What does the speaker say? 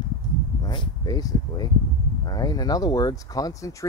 Right? Basically. All right? In other words, concentrate.